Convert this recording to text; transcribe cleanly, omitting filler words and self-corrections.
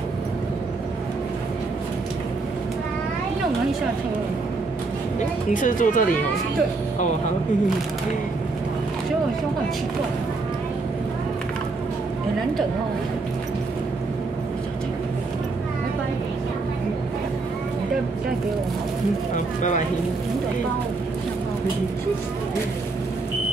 那我们下车了。欸，你是住这里哦？对。哦，好。所以我说很奇怪，很难等哦。拜拜。你带给我好。嗯，好，拜拜。你的包，小包，谢谢。